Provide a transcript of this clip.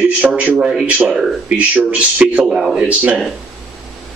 You start to write each letter, be sure to speak aloud its name.